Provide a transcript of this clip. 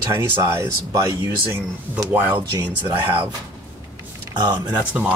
Tiny size by using the WildGenes that I have. And that's the